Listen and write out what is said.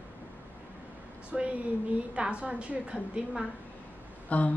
所以你打算去垦丁吗？嗯。